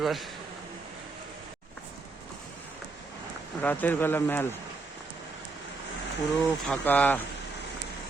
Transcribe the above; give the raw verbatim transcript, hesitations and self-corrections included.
এবার রাতের বেলা ম্যাল পুরো ফাঁকা।